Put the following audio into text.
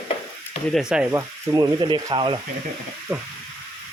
สิได้ใส่บ่ ซุมื้อมีแต่เหล็กขาวล่ะ